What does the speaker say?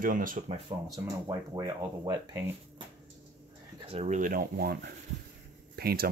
Doing this with my phone, so I'm going to wipe away all the wet paint because I really don't want paint on.